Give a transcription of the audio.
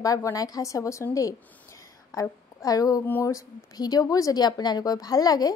এবাৰ বনাই খাই চাবচোন দেই। আৰু মোৰ ভিডিঅ'বোৰ যদি আপোনালোকৰ ভাল লাগে।